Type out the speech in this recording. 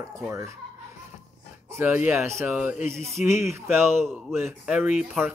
Parkour. So yeah, so as you see me fell with every parkour.